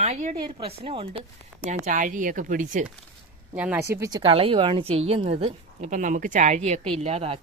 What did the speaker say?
ചാഴിയുടെ ഒരു പ്രശ്നമുണ്ട്. ഞാൻ ചാഴിയൊക്കെ പിടിച്ച് ഞാൻ നശിപ്പിച്ച് കളയുവാണ് ചെയ്യുന്നത്. ഇപ്പം നമുക്ക് ചാഴിയൊക്കെ ഇല്ലാതാക്കി.